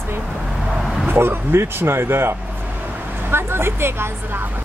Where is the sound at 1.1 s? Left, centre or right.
Right.